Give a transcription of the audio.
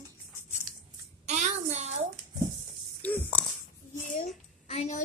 Elmo, I know.